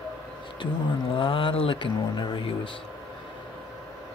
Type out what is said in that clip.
He's doing a lot of licking whenever he was.